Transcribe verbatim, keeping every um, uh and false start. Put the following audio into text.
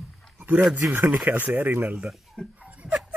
पुरा जिब्रो निकाल्छ यार यिनीहरूले त।